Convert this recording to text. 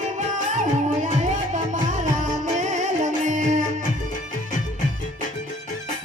હું આયો તમારા મેલ મે.